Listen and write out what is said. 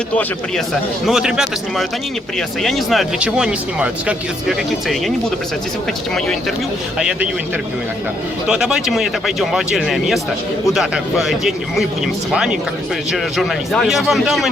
Тоже пресса. Но вот ребята снимают, они не пресса. Я не знаю, для чего они снимают, для каких целей. Я не буду представлять. Если вы хотите мое интервью, а я даю интервью иногда, то давайте мы это пойдем в отдельное место, куда-то в день мы будем с вами, как журналисты. Я вам дам.